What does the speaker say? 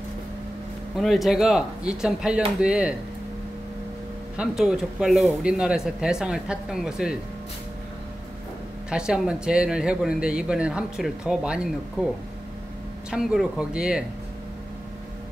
오늘 제가 2008년도에 함초 족발로 우리나라에서 대상을 탔던 것을 다시 한번 재현을 해보는데, 이번에는 함초를 더 많이 넣고, 참고로 거기에